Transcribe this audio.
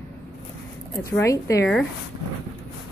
It's right there.